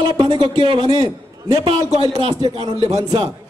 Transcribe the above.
भनेको के हो भने नेपालको अहिले राष्ट्रिय कानुनले भन्छ।